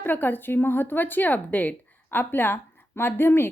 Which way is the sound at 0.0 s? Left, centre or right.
Left.